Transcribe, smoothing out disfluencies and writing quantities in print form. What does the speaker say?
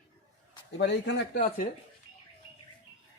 এবার এইখানে একটা আছে।